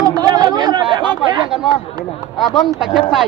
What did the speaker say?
เห็นปลาสองปลาเลี้ยงกันบ่ เบิ้งตะเข็บใส่